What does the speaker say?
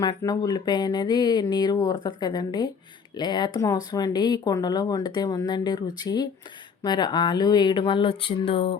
Mutton ఉల్లిపాయ అనేది నీరు ఊరుతుంది కదండి. లేత మాంసం అండి. ఈ కుండలో వండితే ఉందండి రుచి. మరి ఆలు వేయడం వల్ల వచ్చిందో.